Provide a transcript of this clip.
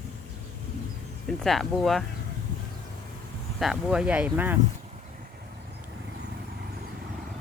เป็นสระบัว สระบัวใหญ่มาก